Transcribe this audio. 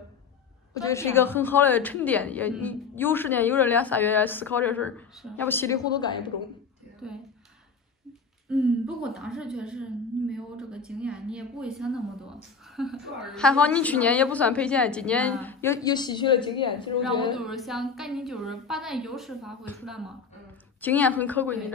我觉得是一个很好的沉淀，也你有时间有这俩仨月来思考这事儿，要不稀里糊涂干也不中。对。嗯，不过当时确实你没有这个经验，你也不会想那么多。还好你去年也不算赔钱，今年又吸取了经验。其实我然后我就是想赶紧就是把咱优势发挥出来嘛。经验很可贵，你知